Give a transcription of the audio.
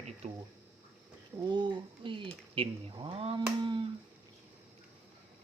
อีตู่ โอ้ย กลิ่นนี่หอม